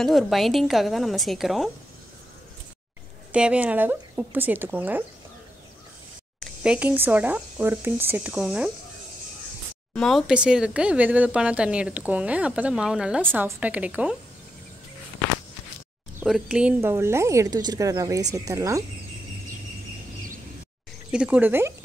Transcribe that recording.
ஒரு பைண்டிங்காக தான் நம்ம சேர்க்குறோம். தேவையான அளவு உப்பு சேர்த்துக்கோங்க. பேக்கிங் சோடா ஒரு பிஞ்ச் சேர்த்துக்கோங்க. மாவு பிசைறதுக்கு வெது வெதுப்பான தண்ணி எடுத்துக்கோங்க. அப்போ தான் மாவு நல்லா சாஃப்டாக கிடைக்கும். ஒரு க்ளீன் பவுலில் எடுத்து வச்சுருக்கிற ரவையை சேர்த்துடலாம். இது கூடவே